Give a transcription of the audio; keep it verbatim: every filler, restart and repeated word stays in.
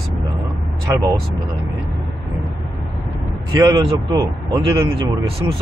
잘 먹었습니다, 다행히. 예. 기어 변속도 언제 됐는지 모르게 스무스.